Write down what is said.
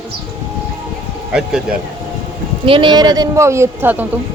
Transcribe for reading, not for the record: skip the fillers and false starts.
હટ કે ચાલ. એની હારે તેને બહુ યુદ્ધ થતું હતું.